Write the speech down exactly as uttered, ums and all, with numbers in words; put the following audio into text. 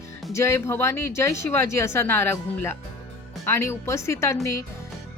जय भवानी, जय शिवाजी असा नारा घुमला आणि उपस्थितांनी.